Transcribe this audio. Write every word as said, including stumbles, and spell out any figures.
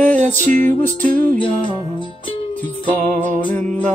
She was too young to fall in love.